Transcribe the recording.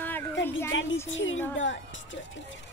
ढोडी जाली छिल।